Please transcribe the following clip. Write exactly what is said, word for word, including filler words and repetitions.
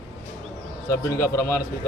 సభ్యునిగా ప్రమాణ స్వీకారం.